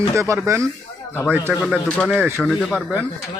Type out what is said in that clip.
নিতে পারবেন, আবার ইচ্ছা করলে দোকানে এসেও নিতে পারবেন।